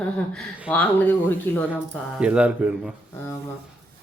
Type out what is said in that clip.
வாங்கினதே 1 kilo தான்ப்பா. எல்லாருக்கும் வேணுமா? ஆமாம்.